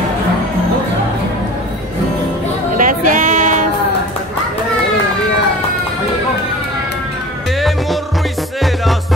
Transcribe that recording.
Gracias.